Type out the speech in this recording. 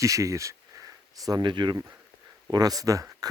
Eskişehir. Zannediyorum orası da.